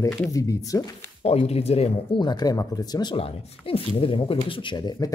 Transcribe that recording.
Le UV Beads, poi utilizzeremo una crema a protezione solare e infine vedremo quello che succede mettendo.